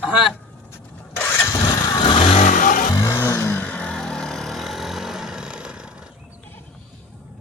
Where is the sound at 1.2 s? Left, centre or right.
Left.